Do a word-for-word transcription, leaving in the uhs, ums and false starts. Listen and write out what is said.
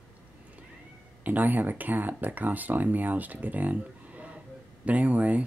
And I have a cat that constantly meows to get in. But anyway,